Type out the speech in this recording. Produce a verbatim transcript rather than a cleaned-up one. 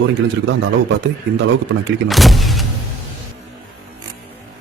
தூரம் கிழிஞ்சிருக்குதோ அந்த அளவு பார்த்து இந்த அளவுக்கு இப்போ நான் கிழிக்கணும்.